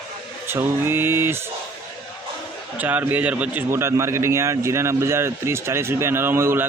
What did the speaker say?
26/4/2025, Botad marketing yard. જીરાના બજાર 30-40 રૂપિયા નરમ એવું લાગે.